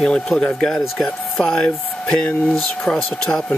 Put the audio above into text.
The only plug I've got has got 5 pins across the top and